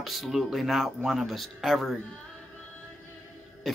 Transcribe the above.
Absolutely not one of us ever. If